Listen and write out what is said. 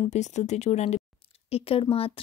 అనిపిస్తుంది చూడండి. ఇక్కడ మాత్రం.